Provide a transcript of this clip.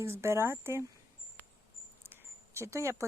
Збирати. Чи то я